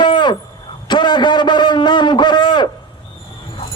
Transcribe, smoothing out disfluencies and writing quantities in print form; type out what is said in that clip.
চোরা কারবারের নাম করে।